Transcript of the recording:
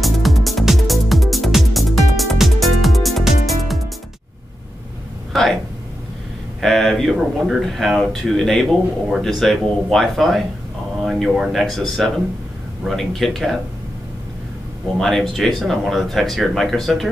Hi, have you ever wondered how to enable or disable Wi-Fi on your Nexus 7 running KitKat? Well, my name's Jason. I'm one of the techs here at Microcenter,